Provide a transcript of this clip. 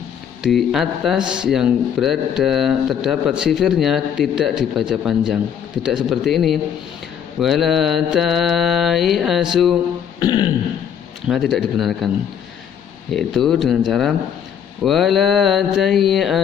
Di atas yang berada terdapat sifirnya tidak dibaca panjang, tidak seperti ini. Wala tayasu. Nah, tidak dibenarkan, yaitu dengan cara wala.